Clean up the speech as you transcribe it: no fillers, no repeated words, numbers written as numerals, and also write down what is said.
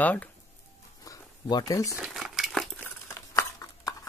What else?